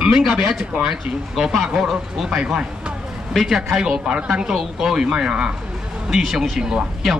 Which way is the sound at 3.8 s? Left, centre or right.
Centre.